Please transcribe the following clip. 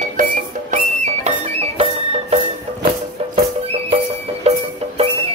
(no speech)